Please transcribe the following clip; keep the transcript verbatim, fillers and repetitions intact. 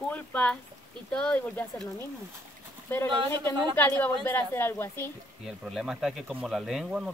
Disculpas y todo, y volví a hacer lo mismo. Pero le dije que nunca le iba a volver a hacer algo así. Y el problema está que como la lengua no